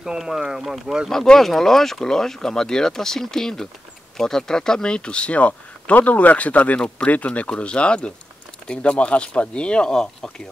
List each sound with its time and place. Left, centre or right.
0.0 s speech: centre